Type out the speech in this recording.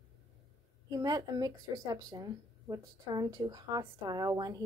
He met a mixed reception, which turned to hostile when he